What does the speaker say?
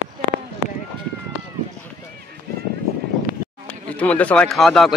ইতিমধ্যে সবাই খাওয়া দাওয়া।